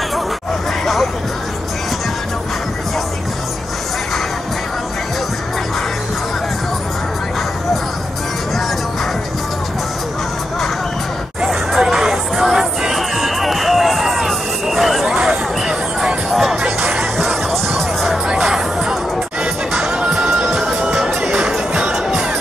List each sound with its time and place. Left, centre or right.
11.4 s music: centre
18.3 s music: centre
20.5 s music: centre